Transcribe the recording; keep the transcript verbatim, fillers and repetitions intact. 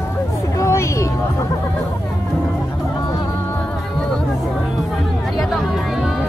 すごい。ありがとうございます。